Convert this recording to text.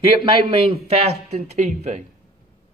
It may mean fasting TV.